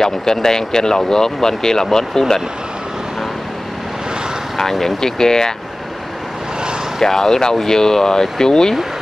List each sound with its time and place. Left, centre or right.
0.0 s speech: centre
4.6 s speech: centre
7.0 s speech: centre